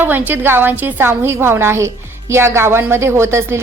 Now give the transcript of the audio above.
वंचित गावांची सामूहिक भावना आहे. या गावांमध्ये होत असलेली.